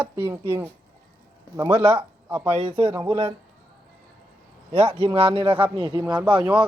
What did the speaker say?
ปิงปิง น่ะหมดแล้วเอาไปซื้อทางพุทธแล้ว เนี่ยทีมงานนี่แหละครับนี่ทีมงานบ้าวย้อ